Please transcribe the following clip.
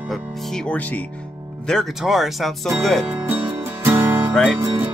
He or she, their guitar sounds so good, right?